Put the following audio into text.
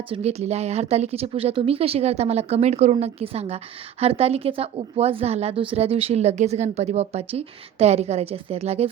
वाचून घेतलेली आहे. हरतालिकेची पूजा तुम्ही कशी करता मला कमेंट करून नक्की सांगा. हरतालिकेचा उपवास झाला, दुसऱ्या दिवशी लगेच गणपती बाप्पाची तयारी करायची असते. लगेच.